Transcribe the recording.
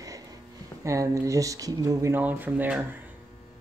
And just keep moving on from there.